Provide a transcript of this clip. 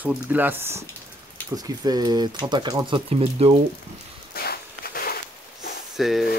De glace, je pense qu'il fait 30 à 40 cm de haut. C'est